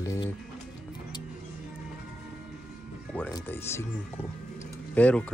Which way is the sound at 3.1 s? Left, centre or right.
Centre.